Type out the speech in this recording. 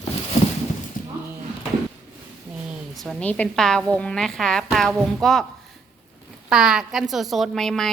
นี่ ส่วนนี้เป็นปลาวงนะคะ ปลาวงก็ ตากกันสดๆ ใหม่ๆ